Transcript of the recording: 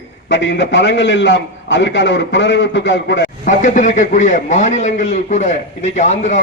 But இந்த பணங்கள் எல்லாம் அதற்கான ஒரு புனரமைப்புக்காக கூட பக்கத்தில் இருக்கக்கூடிய மாநிலங்களில் கூட இன்னைக்கு ஆந்திரா.